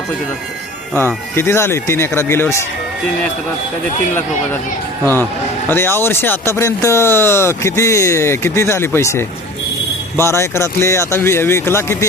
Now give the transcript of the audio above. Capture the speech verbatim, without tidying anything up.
पैसे जास्त. हां, किती झाले तीन एकरात गेल्या वर्षी? तीन एकरात कधी तीन लाख रुपये झाले. हां, आता यावर्षी आतापर्यंत किती किती झाले पैसे बारा एकरातले? आता वि- विकला किती?